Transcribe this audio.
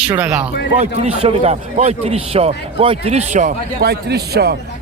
টাকা। 3500 টাকা, 3500, 3500, 3500।